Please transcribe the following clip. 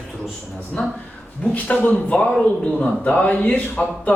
Kültür olsun en azından. Bu kitabın var olduğuna dair hatta.